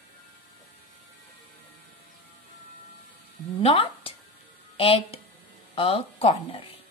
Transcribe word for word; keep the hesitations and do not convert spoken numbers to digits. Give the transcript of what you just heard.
Not at a corner.